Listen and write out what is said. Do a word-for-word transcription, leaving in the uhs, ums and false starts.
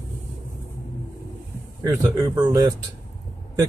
Here's the Uber Lyft.